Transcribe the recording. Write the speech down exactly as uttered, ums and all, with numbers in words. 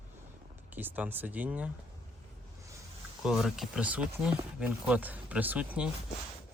Такий стан сидіння. Коврики присутні, він-код присутній.